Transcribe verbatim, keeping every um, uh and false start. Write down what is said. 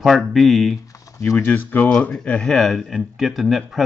Part B, you would just go ahead and get the net present.